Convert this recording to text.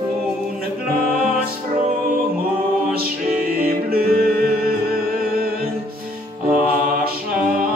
Un glas frumos și blând, așa.